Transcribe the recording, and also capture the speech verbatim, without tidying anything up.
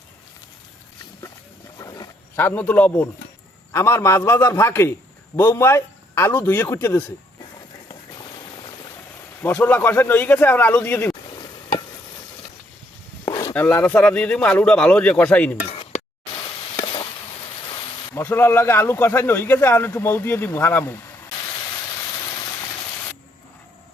স্বাদ মতো লবণ। আমার মাছ ভাজার ফাঁকে বৌমায় আলু ধুয়ে কুটতে দিছে। মশলা কষাই হয়ে গেছে, এখন আলু দিয়ে দিব। লাড়া সারা দিয়ে দিব, আলুটা ভালো হয়ে কষাই নিব। মশলার লাগে আলু কষাই হয়ে গেছে, এখন একটু মৌ দিয়ে দিব, হারামু।